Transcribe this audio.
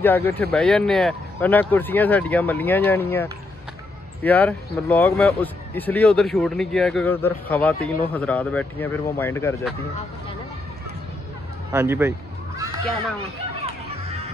जाके उत्थे बह जाने हैं, वरना कुर्सियाँ साडियाँ मल्लियाँ जानियाँ। यार व्लॉग मैं इसलिए उधर शूट नहीं किया क्योंकि उधर ख़वातीन और हज़रात बैठी हैं, फिर वो माइंड कर जाती हैं। हाँ जी भाई, क्या नाम है?